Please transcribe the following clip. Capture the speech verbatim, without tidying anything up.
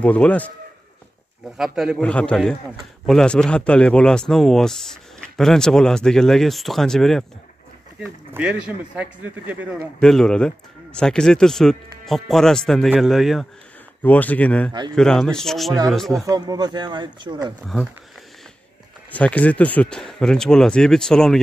Bo'ldi bolasi. Bir haftalik bo'lib. Bir haftalik. Bolasi bir haftalik, bolasi novvos. Birinchi bolasi deganlarga suti qancha beryapti? Berishimiz sakkiz litrga beraveramiz. Berilaveradi. sakkiz litr sut qop-qorasidan deganlarga yuvoshligini ko'ramiz, chiqishini ko'rasizlar. Oson bo'lmasa ham aytishaveradi. sakkiz litr sut birinchi bolasi, yeb ichish salomli.